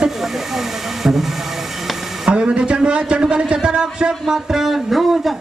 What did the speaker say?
हवेमध्ये चेंडू आहे, चेंडू खाली क्षेत्ररक्षक मात्र नो.